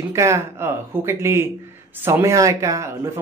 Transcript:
9 ca ở khu cách ly, 62 ca ở nơi phong.